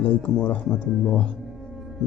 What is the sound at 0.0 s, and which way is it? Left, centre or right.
Speech, left.